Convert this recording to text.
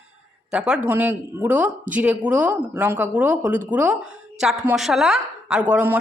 তারপর ধনে গুঁড়ো, জিরে গুঁড়ো, লঙ্কা গুঁড়ো, হলুদ গুঁড়ো, চাট মশলা আর গরম।